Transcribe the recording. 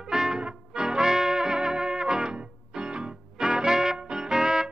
(no speech)